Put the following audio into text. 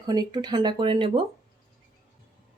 এখন একটু ঠান্ডা করে নেব।